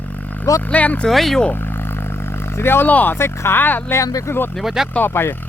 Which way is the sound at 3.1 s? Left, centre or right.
Left.